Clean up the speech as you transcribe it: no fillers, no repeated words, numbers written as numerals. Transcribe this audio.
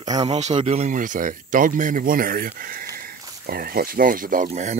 I'm also dealing with a dogman in one area, or what's known as a dogman.